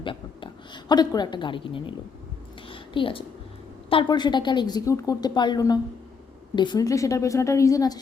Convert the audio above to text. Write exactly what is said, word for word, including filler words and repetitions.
ব্যাপারটা, হঠাৎ করে একটা গাড়ি কিনে নিল, ঠিক আছে, তারপর সেটাকে আর এক্সিকিউট করতে পারলো না। ডেফিনেটলি সেটার পেছনে একটা রিজন আছে।